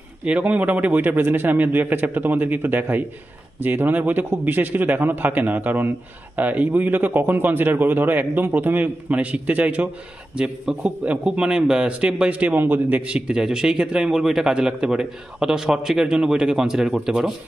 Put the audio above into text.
এরকমই মোটামুটি বইটার প্রেজেন্টেশন। আমি দু একটা চ্যাপ্টার তোমাদেরকে একটু দেখাই যে এই ধরনের বইতে খুব বিশেষ কিছু দেখানো থাকে না, কারণ এই বইগুলোকে কখন কনসিডার করবে, ধরো একদম প্রথমে মানে শিখতে চাইছো যে খুব খুব মানে step by step অঙ্ক শিখতে চাইছো, সেই ক্ষেত্রে আমি বলবো এটা কাজে লাগতে পারে, অথবা শর্ট ট্রিকের জন্য বইটাকে কনসিডার করতে পারো।